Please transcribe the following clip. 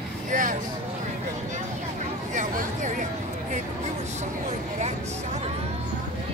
Yes. Yeah, I wasn't there, yeah. And we were somewhere that Saturday.